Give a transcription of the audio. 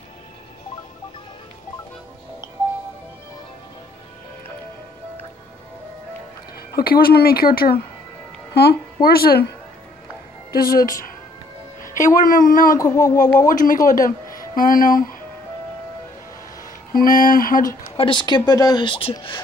Okay, where's my main character? Huh? Where is it? This is it. Hey, wait a minute, Malik, what'd you make all of them? I don't know. Nah, I just skip it. I just.